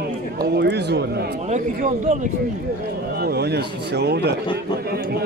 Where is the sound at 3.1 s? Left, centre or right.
Right.